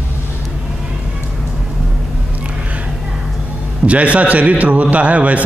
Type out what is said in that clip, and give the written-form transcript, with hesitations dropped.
जैसा चरित्र होता है वैसा।